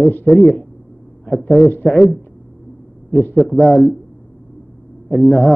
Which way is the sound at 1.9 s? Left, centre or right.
Centre.